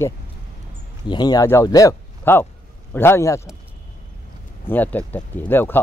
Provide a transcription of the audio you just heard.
यहीं आ जाओ, ले खाओ, उठाओ यहाँ से, यहाँ टक टक की ले खाओ।